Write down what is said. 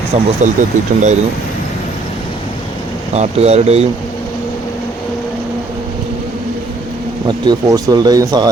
സംഭവ സ്ഥലത്ത് എത്തിയിട്ടുണ്ടായിരുന്നു. നാട്ടുകാരുടെയും മറ്റ് ഫോഴ്സുകളുടെയും സഹായം.